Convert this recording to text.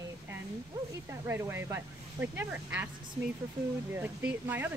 And we'll eat that right away, but like never asks me for food. Yeah. Like my other